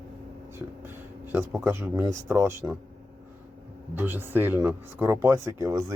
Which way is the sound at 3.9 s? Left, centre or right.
Centre.